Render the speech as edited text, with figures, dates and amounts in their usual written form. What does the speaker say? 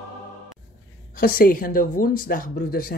Gezegende woensdag, broeders.